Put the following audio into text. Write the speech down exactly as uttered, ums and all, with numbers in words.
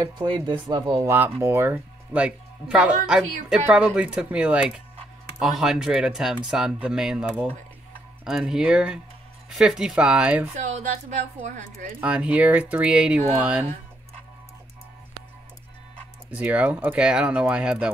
I've played this level a lot more. Like, probably, I it probably took me like a hundred attempts on the main level. On here, fifty-five. So that's about four hundred. On here, three eighty-one. Uh, Zero. Okay, I don't know why I have that.